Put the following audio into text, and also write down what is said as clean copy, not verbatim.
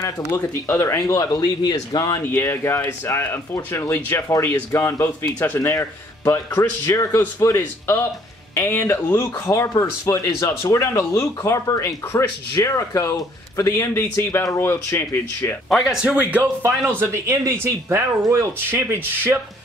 Have to look at the other angle. I believe he is gone. Yeah, guys. Unfortunately, Jeff Hardy is gone. Both feet touching there. But Chris Jericho's foot is up, and Luke Harper's foot is up. So we're down to Luke Harper and Chris Jericho for the MDT Battle Royal Championship. All right, guys, here we go. Finals of the MDT Battle Royal Championship.